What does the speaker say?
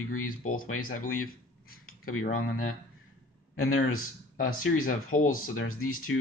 Degrees both ways, I believe. Could be wrong on that. And there's a series of holes, so there's these two.